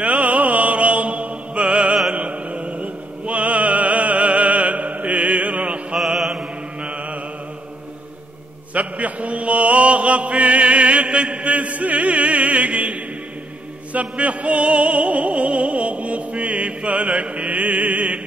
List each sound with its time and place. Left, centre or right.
0.0 s mantra: right
2.1 s music: right
6.1 s mantra: centre
6.8 s mantra: right
8.7 s chant: right
13.9 s music: right